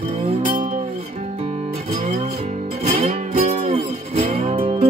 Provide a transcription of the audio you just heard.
(no speech)